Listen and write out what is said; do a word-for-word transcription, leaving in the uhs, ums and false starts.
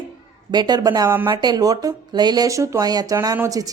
Better બનાવવા માટે લોટ લઈ લેશું. તો અહીંયા ચણાનો જે